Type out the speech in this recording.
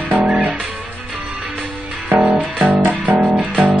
(no speech)